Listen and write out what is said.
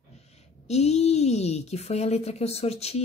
I, que foi a letra que eu sorteei.